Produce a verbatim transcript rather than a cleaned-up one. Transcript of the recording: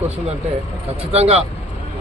వస్తుందంటే ఖచ్చితంగా.